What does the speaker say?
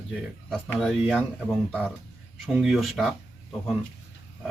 যে কাসনারা রিয়াং এবং তার সঙ্গীয় স্টাফ তখন।